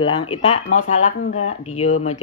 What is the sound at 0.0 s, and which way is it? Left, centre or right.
Speech, centre.